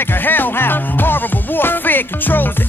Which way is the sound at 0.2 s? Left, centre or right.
Left.